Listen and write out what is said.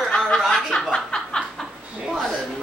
Our Rocky Buck. What a